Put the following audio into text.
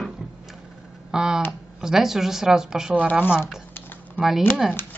Знаете, уже сразу пошел аромат малины.